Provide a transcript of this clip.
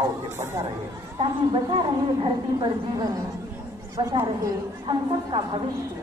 से बचा रहे, ताकि बचा रहे धरती पर जीवन, बचा रहे हम सबका भविष्य।